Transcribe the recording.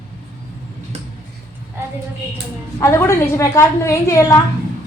అది కూడా నిజమే. అది కూడా నిజమే. కాబట్టి నువ్వేం చేయాలా?